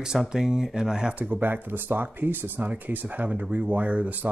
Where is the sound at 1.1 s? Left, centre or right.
Right.